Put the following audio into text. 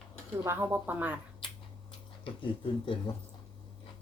คือว่าเฮาบ่ประมาท ตะกี้ตื่นเต้นอยู่